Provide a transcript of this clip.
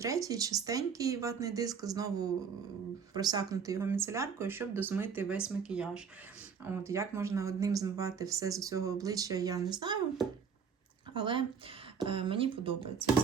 Третій чистенький ватний диск, знову просякнути його міцеляркою, щоб дозмити весь макіяж. От, як можна одним змивати все з усього обличчя, я не знаю, але мені подобається.